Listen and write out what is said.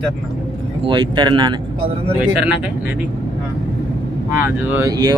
वैतरणा। वैतरणा काय नदी? हाँ, जो ये।